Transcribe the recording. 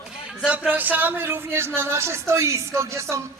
Zapraszamy również na nasze stoisko, gdzie są